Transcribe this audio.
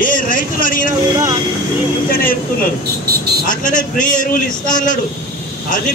ఏ రైతులు అడిగినా కూడా ఈ ముచ్చట చెప్తున్నారు. అట్లనే ఫ్రీ ఎరువులు ఇస్తా అన్నాడు, అది.